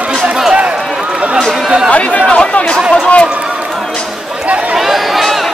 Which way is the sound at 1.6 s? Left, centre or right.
Right.